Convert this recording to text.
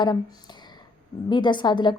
బీద సాధులకు.